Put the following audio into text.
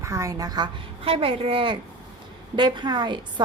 ไพ่นะคะไพ่ใบแรก ได้ไพ่